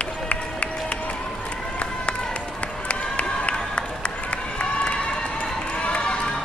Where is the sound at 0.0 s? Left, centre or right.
Left.